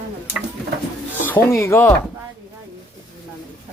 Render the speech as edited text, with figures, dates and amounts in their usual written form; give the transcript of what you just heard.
송이가.